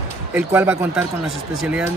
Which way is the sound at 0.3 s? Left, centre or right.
Centre.